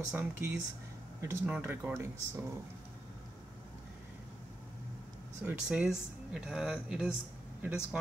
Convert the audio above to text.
Some keys it is not recording. So it says it is.